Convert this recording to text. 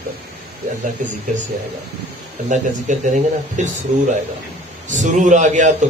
ये अल्लाह के जिक्र से आएगा। अल्लाह का जिक्र करेंगे ना, फिर सुरूर आएगा। सुरूर आ गया तो।